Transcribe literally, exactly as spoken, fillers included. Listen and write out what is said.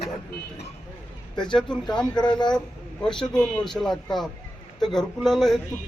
झाली होती. त्याच्यातून काम करायला वर्ष दोन वर्ष लागतात, तर घरकुलाला हे तुट.